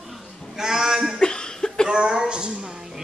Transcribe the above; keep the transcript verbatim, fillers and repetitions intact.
Nine girls.